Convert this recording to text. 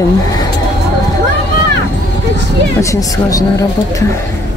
Очень сложная работа.